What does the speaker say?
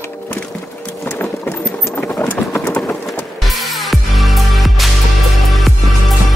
(no speech)